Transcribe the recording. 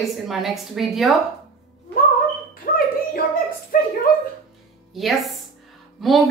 In my next video. Mom, can I be in your next video? Yes, more.